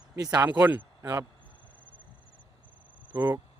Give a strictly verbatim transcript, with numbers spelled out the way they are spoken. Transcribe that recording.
มีสามคนนะครับ ถูก